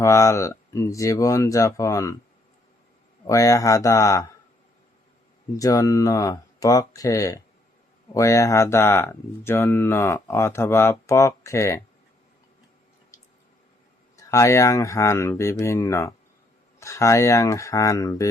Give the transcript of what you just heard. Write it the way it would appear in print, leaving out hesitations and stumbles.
হওয়াল জীবনযাপন, ওয়াহাদা জন্য, পক্ষে, ওয়াহাদা জন্য অথবা পক্ষে। থায়াংহান বিভিন্ন, থায়াংহান।